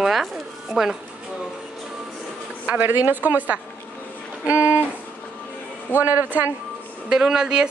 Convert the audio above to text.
¿Verdad? Bueno. A ver, dinos cómo está. 1 out of 10. Del 1 al 10.